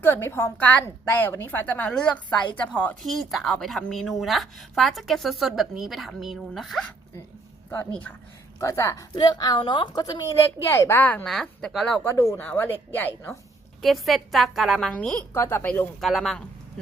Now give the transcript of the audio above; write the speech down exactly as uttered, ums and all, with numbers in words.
เกิดไม่พร้อมกัน แต่วันนี้ฟ้าจะมาเลือกไซส์เฉพาะที่จะเอาไปทำเมนูนะ ฟ้าจะเก็บสดๆแบบนี้ไปทำเมนูนะคะอืมก็นี่ค่ะ ก็จะเลือกเอาเนาะ ก็จะมีเล็กใหญ่บ้างนะ แต่ก็เราก็ดูนะว่าเล็กใหญ่เนาะ เก็บเสร็จจากกะละมังนี้ก็จะไปลงกะละมัง